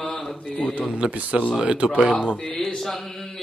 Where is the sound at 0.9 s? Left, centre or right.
Right.